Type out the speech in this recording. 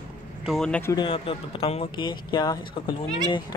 तो next video में आपको बताऊंगा कि क्या इसका कॉलोनी में।